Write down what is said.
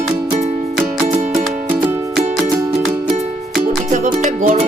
বটি কাবাবটা গরম।